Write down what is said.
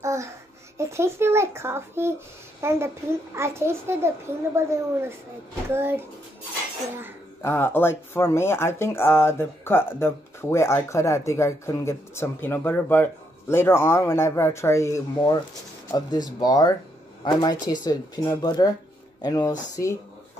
It tasted like coffee, and I tasted the peanut butter and it was like good. Yeah. Like for me, I think the way I cut it, I think I couldn't get some peanut butter. But later on, whenever I try more of this bar, I might taste the peanut butter, and we'll see.